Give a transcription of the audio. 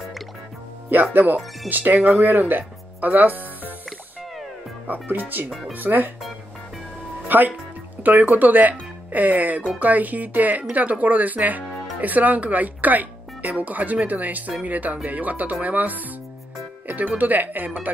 いや、でも、辞典が増えるんで、あざっす。あ、プリッチーの方ですね。はい。ということで、5回引いてみたところですね、S ランクが1回、僕初めての演出で見れたんで良かったと思います。ということで、また。